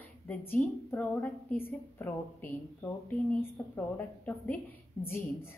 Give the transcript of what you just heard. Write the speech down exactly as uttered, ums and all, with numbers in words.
The gene product is a protein. Protein is the product of the genes.